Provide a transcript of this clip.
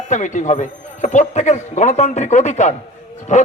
একটা মিটিং হবে, প্রত্যেকের গণতান্ত্রিক অধিকার।